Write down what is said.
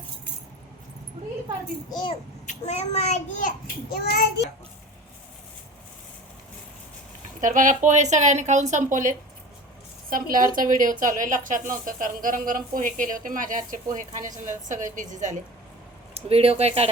कुठे गेली पार्टी? तर बघा, पोहे सगळ्यांनी खाऊन संपवले. संपल्यावरचा व्हिडिओ चालू आहे. लक्षात नव्हतं, कारण गरम गरम पोहे केले होते. माझ्या हातचे पोहे खाण्याच्या सगळे बिझी झाले. व्हिडिओ काही काढ.